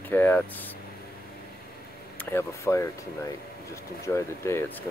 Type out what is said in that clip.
Cats, have a fire tonight. Just enjoy the day. It's going